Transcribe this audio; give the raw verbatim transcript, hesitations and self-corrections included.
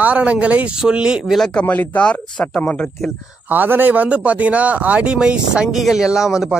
காரணங்களை சொல்லி விளக்கம் அளித்தார் சட்டமன்றத்தில். அதனை வந்து பார்த்தீங்கன்னா அடிமை சங்கிகள் எல்லாம் வந்து.